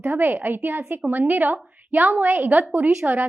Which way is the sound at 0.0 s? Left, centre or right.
Right.